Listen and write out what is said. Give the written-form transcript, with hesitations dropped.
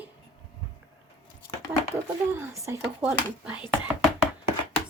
ไปก็ได้ใส่ข้าวคั่วลงไปจ้ะ